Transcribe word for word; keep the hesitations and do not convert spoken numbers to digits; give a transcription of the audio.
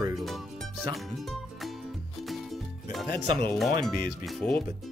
Or something. I've had some of the lime beers before, but